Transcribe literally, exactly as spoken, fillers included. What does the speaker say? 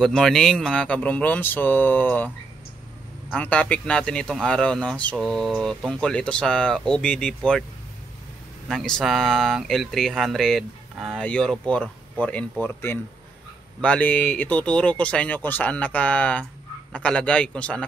Good morning mga kabrumbrum. So ang topic natin itong araw, no, so tungkol ito sa O B D port ng isang L three hundred uh, Euro four, four N fourteen. Bali ituturo ko sa inyo kung saan naka, nakalagay, kung saan